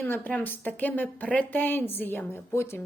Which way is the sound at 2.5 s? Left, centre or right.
Left.